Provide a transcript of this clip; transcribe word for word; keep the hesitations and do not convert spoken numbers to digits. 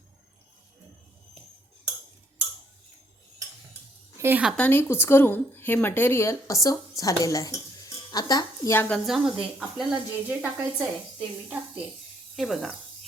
हे हाताने कुचकरून हे मटेरियल असं झालेलं आहे. आता या गंजामध्ये आपल्याला जे जे टाकायचं आहे ते मी टाकते. हे बघा.